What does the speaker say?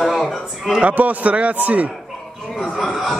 A posto ragazzi.